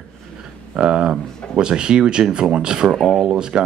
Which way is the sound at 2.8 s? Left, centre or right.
Centre.